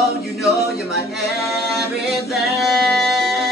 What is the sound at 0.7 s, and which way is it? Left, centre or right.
A capella, centre.